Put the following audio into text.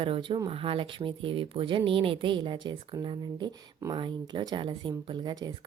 రోజు మహాలక్ష్మీదేవి పూజ నేనైతే ఇలా చేసుకున్నానండి. మా ఇంట్లో చాలా సింపుల్గా చేసుకున్నాను.